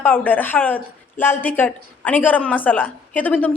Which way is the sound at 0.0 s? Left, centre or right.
Centre.